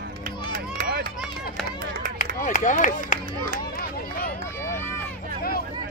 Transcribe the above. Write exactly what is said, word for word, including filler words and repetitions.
All right, guys.